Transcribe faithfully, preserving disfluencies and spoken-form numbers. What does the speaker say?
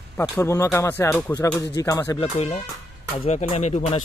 পাথৰ বনোৱা কাম আছে আৰু খুচুৰা খুচৰি যি কাম আছে সেইবিলাক কৰি লওঁ। আৰু যোৱাকালি আমি এইটো বনাইছোঁ।